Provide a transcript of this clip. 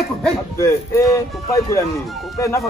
Abbe, ko paykoy anni, ko ɓe nafa.